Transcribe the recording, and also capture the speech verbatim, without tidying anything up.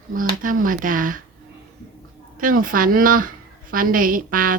บ่ธรรมดา เทิงฝันเนาะฝันได้ปลา